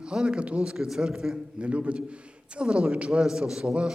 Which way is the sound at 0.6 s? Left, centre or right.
Centre.